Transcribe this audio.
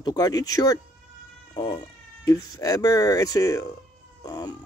To cut it short, if ever it's a